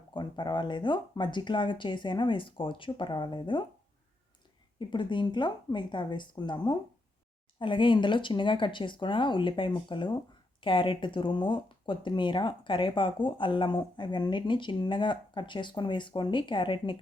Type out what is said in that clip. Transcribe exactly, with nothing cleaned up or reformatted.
కలుపుకోండి, పర్వాలేదు. మజ్జిగలాగా చేసైనా వేసుకోవచ్చు, పర్వాలేదు. ఇప్పుడు దీంట్లో మిగతా వేసుకుందాము. అలాగే ఇందులో చిన్నగా కట్ చేసుకున్న ఉల్లిపాయ ముక్కలు, క్యారెట్ తురుము, కొత్తిమీర, కరివేపాకు, అల్లము ఇవన్నిటిని చిన్నగా కట్ చేసుకొని వేసుకోండి. క్యారెట్ని.